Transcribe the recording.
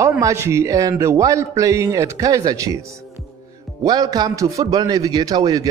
How much he earned while playing at Kaizer Chiefs. Welcome to Football Navigator, where you get